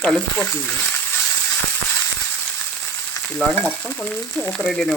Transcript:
కలిసిపోతుంది. ఇలాగ మొత్తం కొంచెం ఒక 2.